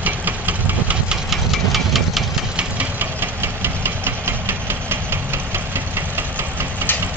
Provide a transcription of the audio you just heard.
(no speech)